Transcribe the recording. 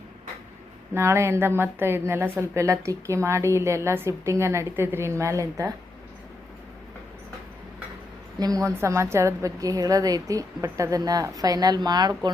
ನಾಳೆಯಿಂದ ಮತ್ತೆ ಇದನ್ನೆಲ್ಲ ಸ್ವಲ್ಪ ಎಲ್ಲ ತಿಕ್ಕಿ ಮಾಡಿ ಇಲ್ಲೆಲ್ಲ ಶಿಫ್ಟಿಂಗ ನಡಿತೈತ್ರಿ ಇನ್ಮ್ಯಾಲಿಂತ. ನಿಮ್ಗೊಂದು ಸಮಾಚಾರದ ಬಗ್ಗೆ ಹೇಳೋದೈತಿ, ಬಟ್ ಅದನ್ನು ಫೈನಲ್ ಮಾಡಿಕೊಂಡು.